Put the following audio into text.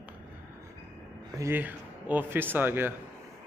ये ऑफिस आ गया।